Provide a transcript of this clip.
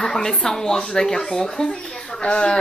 Vou começar um outro daqui a pouco.